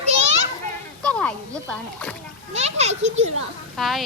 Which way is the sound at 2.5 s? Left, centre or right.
Centre.